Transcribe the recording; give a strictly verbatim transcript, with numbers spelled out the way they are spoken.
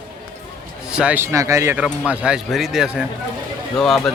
સાઈઝના કાર્યક્રમમાં સાઈઝ ભરી દેશે. જો આ બધા.